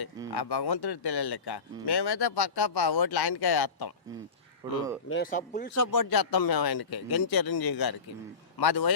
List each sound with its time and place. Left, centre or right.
0.3 s speech: left
4.6 s speech: centre
5.0 s speech: left
5.7 s speech: left